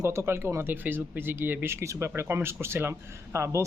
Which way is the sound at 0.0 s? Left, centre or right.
Right.